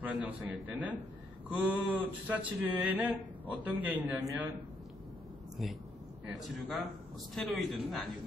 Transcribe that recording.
불안정성일 때는 그 주사 치료에는 어떤 게 있냐면 네. 예, 치료가 스테로이드는 아니고.